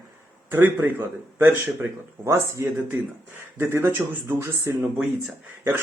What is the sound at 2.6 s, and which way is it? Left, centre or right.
A man's voice, right.